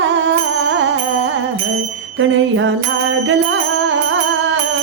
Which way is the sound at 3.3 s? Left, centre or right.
Right.